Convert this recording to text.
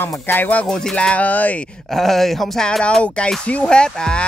Mà cay quá Godzilla ơi. Không sao đâu, cay xíu hết à.